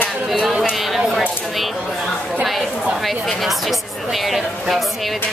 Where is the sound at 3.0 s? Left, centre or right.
Centre.